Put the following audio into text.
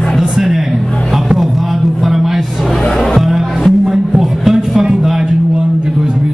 Da CNEG, aprovado para uma importante faculdade no ano de